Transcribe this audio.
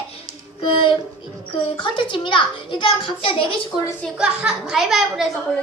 그 컨텐츠입니다. 일단 각자 4개씩 고를 수 있고 가위바위보로 해서 고를.